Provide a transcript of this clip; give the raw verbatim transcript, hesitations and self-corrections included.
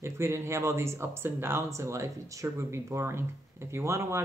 If we didn't have all these ups and downs in life, it sure would be boring. If you want to watch